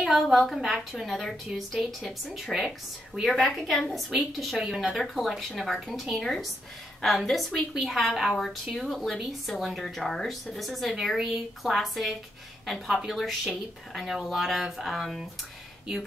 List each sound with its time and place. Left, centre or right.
0.1 s a woman's voice: centre